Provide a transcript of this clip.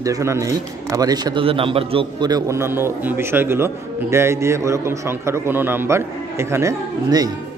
নির্দেশনা নেই। আবার এর সাথে যে নাম্বার যোগ করে অন্যান্য বিষয়গুলো দেয় দিয়ে ওরকম সংখ্যারও কোনো নাম্বার এখানে নেই।